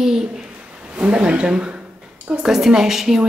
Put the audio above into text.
Unde mergem? Costinești.